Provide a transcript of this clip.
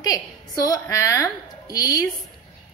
Okay, so am, is,